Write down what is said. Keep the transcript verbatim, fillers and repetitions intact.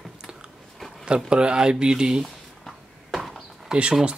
তারপরে আইবিডি, এই সমস্ত।